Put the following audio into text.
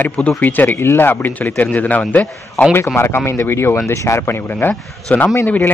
புது ஃபீச்சர் இல்லை அப்படின்னு சொல்லி தெரிஞ்சதுன்னா வந்து அவங்களுக்கு மறக்காமல் இந்த வீடியோ வந்து ஷேர் பண்ணி விடுங்க. ஸோ நம்ம இந்த வீடியோவில்.